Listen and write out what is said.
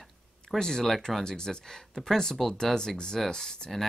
Of course these electrons exist. The principle does exist, and